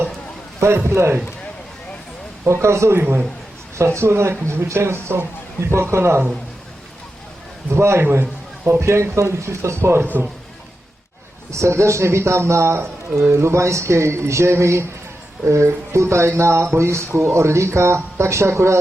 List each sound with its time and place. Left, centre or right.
0.6 s speech: right
2.4 s speech: right
7.7 s speech: right
8.2 s a sound: right
8.9 s speech: right
11.5 s speech: right